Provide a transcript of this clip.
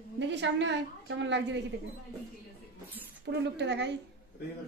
দেখি সামনে হয় কেমন লাগছে, দেখি দেখি পুরো লুকটা দেখাই।